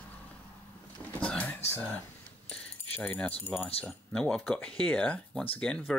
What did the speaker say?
So let's show you now some lighter. Now what I've got here, once again, very